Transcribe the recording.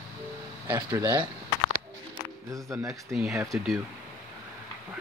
After that, this is the next thing you have to do.